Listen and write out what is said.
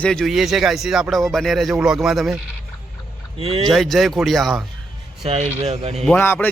છે, જોઈએ છે ગાઈસીસ. આપણે હવે બને રહેજો વ્લોગમાં તમે. જય જય ખોડિયા. હા. સાહિલભાઈ અગાડી. બોણા આપણે.